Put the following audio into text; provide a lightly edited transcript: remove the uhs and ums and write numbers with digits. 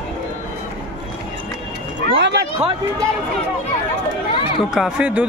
तो काफ़ी दूध।